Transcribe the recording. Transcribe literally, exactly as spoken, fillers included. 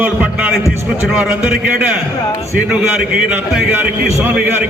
పట్టణానికి తీసుకొచ్చిన వారందరికీ, సీను గారికి, రత్తయ్య గారికి, స్వామి గారికి.